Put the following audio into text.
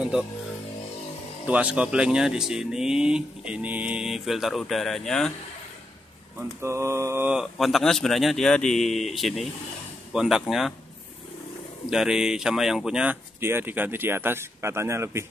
Untuk tuas koplingnya di sini, ini filter udaranya. Untuk kontaknya sebenarnya dia di sini, kontaknya dari sama yang punya dia diganti di atas, katanya lebih.